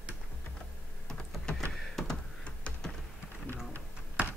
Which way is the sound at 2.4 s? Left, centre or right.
Centre.